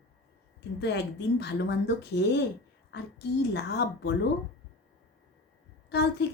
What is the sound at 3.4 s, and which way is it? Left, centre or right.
Speech, left.